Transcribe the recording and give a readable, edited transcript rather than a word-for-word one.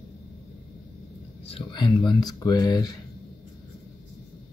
So n1 square.